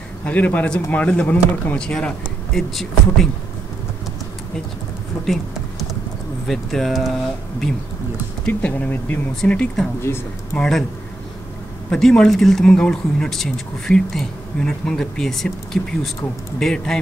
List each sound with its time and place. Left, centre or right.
0.2 s speech: centre
5.2 s a sound: centre
6.4 s speech: centre
8.5 s speech: centre
10.0 s speech: left
10.6 s speech: centre
11.9 s speech: centre